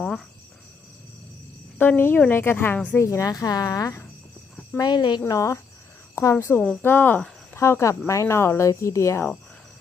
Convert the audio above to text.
ตัวนี้อยู่ในกระถางสีนะคะ ไม่เล็กเนาะ ความสูงก็เท่ากับไม้หน่อเลยทีเดียว